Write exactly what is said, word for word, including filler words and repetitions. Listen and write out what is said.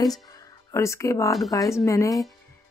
और इसके बाद गाइस मैंने।